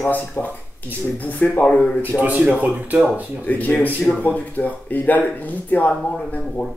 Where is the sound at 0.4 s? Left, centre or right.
Left.